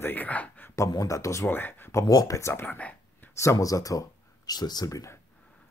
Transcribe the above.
Da igra, pa mu onda dozvole, pa mu opet zabrane. Samo zato što je Srbin.